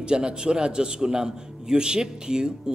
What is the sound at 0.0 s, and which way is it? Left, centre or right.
A man's voice, right.